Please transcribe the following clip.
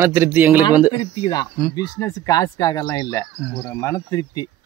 திருப்தி எங்களுக்கு வந்து திருப்தி தான். பிஸ்னஸ் காசுக்காகலாம் இல்லை, ஒரு மன திருப்தி.